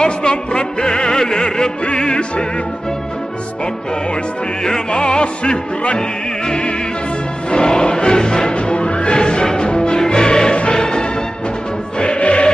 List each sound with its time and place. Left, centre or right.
0.0 s music: left
4.9 s music: left
5.9 s music: left
8.5 s music: left